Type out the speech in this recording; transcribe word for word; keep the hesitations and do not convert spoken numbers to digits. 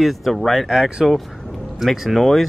Is the right axle makes a noise.